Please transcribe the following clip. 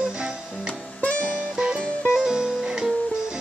(no speech)